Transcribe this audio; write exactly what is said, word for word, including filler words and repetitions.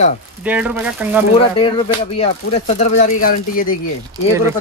डेढ़ रुपए का कंगा मिल रहा है आपको। पूरा डेढ़ रुपए का भैया, पूरे सदर बाजार की गारंटी। ये देखिए एक ये देख। रुपए।